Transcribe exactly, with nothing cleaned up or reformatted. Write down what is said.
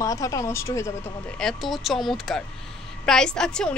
মাথাটা নষ্ট হয়ে যাবে তোমাদের, এত চমৎকার। প্রাইস থাকছে।